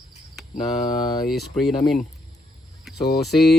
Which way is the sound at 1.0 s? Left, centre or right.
Centre.